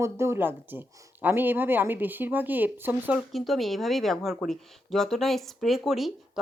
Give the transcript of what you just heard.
মধ্যেও লাগছে। আমি বেশিরভাগই এপসম সল্ট কিন্তু আমি এভাবেই ব্যবহার করি, যতটা স্প্রে করি।